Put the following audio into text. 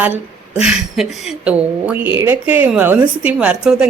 ಓ, ಹೇಳಕ್ಕೆ ಒಂದೊಂದ್ಸತಿ ಮರ್ತೋದಂಗೆ.